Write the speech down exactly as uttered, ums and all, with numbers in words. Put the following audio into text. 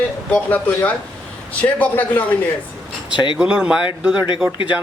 বকনা তৈরি হয়, সেই বকনাগুলো আমি নিয়ে আসি। আচ্ছা, এগুলোর মায়ের দুধের রেকর্ড কি জানা?